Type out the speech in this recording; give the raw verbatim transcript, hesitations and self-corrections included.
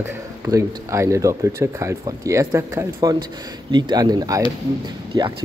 Bringt eine doppelte Kaltfront. Die erste Kaltfront liegt an den Alpen. Die